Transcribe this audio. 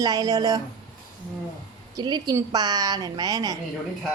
อะไรเร็วๆ กินรีบกินปลาเห็นไหมเนี่ย นี่ดูนิทาน